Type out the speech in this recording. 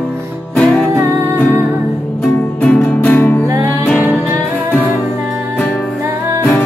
La la la la la.